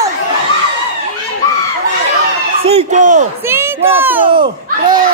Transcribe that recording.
5, 4, 3.